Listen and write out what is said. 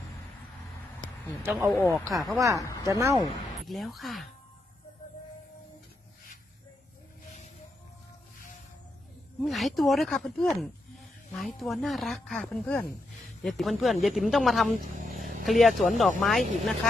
ต้องเอาออกค่ะ เพราะว่าจะเน่าอีกแล้วค่ะ มีหลายตัวด้วยค่ะเพื่อนๆ หลายตัวน่ารักค่ะเพื่อนๆยายติ๋มเพื่อนๆยายติ๋มต้องมาทำ เคลียร์สวนดอกไม้อีกนะคะ